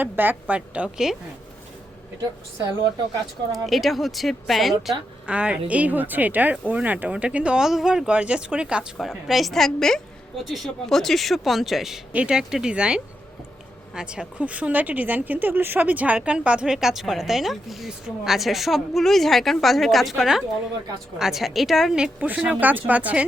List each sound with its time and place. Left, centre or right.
0.0 s a woman's voice: right
3.5 s speech: centre
5.2 s speech: centre